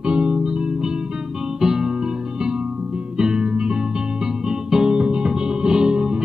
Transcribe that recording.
(no speech)